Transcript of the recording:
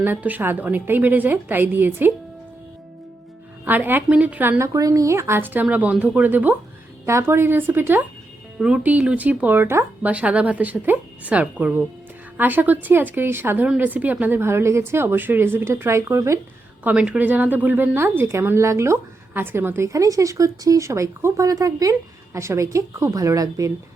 রান্নার তো স্বাদ অনেকটাই বেড়ে যায়, তাই দিয়েছি। আর 1 মিনিট রান্না করে নিয়ে আঁচটা আমরা বন্ধ করে দেব। তারপর এই রেসিপিটা রুটি, লুচি, পরোটা বা সাদা ভাতের সাথে সার্ভ করব। আশা করছি আজকের এই সাধারণ রেসিপি আপনাদের ভালো লেগেছে। অবশ্যই রেসিপিটা ট্রাই করবেন, কমেন্ট করে জানাতে ভুলবেন না যে কেমন লাগলো। আজকের মতো এখানেই শেষ করছি। সবাই খুব ভালো থাকবেন আর সবাইকে খুব ভালো রাখবেন।